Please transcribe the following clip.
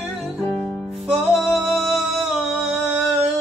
For.